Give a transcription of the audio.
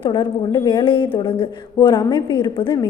தொடர்பு கொண்டு வேலையை தொடங்கு. ஓர் அமைப்பு இருப்பது.